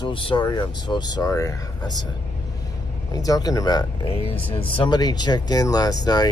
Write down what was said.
So sorry, I'm so sorry. I said, what are you talking about? And he said, somebody checked in last night.